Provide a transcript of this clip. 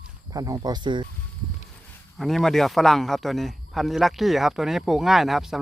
พันธุ์หงเปาซือ อันนี้มะเดื่อฝรั่งครับตัวนี้พันธุ์อิรักกี้ครับตัวนี้ปลูกง่ายนะครับ